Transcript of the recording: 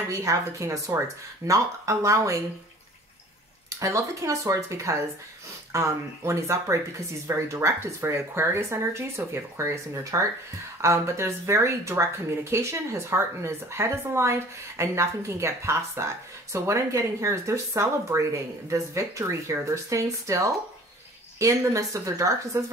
We have the King of Swords, not allowing. I love the King of Swords because when he's upright, because he's very direct, it's very Aquarius energy. So if you have Aquarius in your chart, but there's very direct communication. His heart and his head is aligned and nothing can get past that. So what I'm getting here is they're celebrating this victory here. They're staying still in the midst of their darkness. That's